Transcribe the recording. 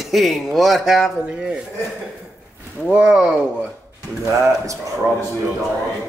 What happened here? Whoa. That is probably a dog.